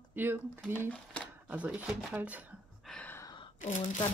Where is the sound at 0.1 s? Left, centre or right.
Right.